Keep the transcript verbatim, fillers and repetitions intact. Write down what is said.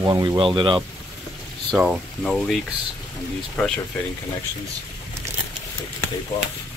One we welded up, so no leaks on these pressure fitting connections. Take the tape off.